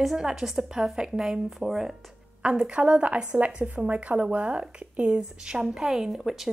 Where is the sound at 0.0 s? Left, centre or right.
Centre.